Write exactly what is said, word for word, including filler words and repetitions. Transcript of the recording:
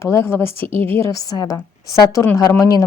Наполегливості і віри в себе. Сатурн в гармонійному.